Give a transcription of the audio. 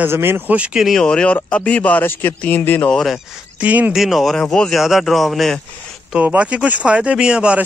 ज़मीन खुश्क ही नहीं हो रही। और अभी बारिश के 3 दिन और हैं, 3 दिन और हैं, वो ज़्यादा डरावने हैं। तो बाकी कुछ फ़ायदे भी हैं बारिश।